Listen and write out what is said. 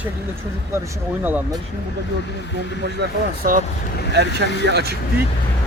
Şekilde çocuklar için oyun alanları. Şimdi burada gördüğünüz dondurmacılar falan saat erken diye açık değil.